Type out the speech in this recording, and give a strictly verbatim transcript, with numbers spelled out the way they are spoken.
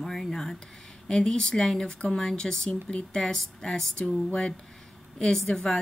Or not. And this line of command just simply tests as to what is the value.